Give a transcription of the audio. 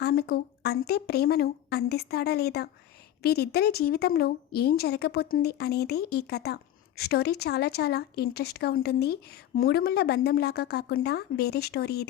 ఆమెకు అంతే ప్రేమను అందిస్తాడా లేదా? వీరిద్దరి జీవితంలో ఏం జరగబోతుంది అనేదే ఈ కథ. స్టోరీ చాలా చాలా ఇంట్రెస్ట్గా ఉంటుంది. మూడుముళ్ళ బంధంలాగా కాకుండా వేరే స్టోరీ ఇది.